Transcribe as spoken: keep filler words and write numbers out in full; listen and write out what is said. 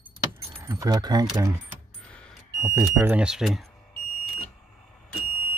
And put our crank, and hopefully it's better than yesterday.